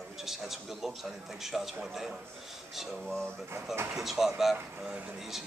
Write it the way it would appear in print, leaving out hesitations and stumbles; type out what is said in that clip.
We just had some good looks. I didn't think shots went down. So, but I thought our kids fought back. Been easy.